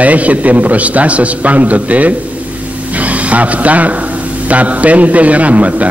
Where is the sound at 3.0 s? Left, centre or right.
Right.